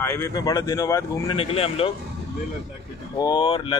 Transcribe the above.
Highway पे बड़े दिनों बाद घूमने निकले हम लोग और।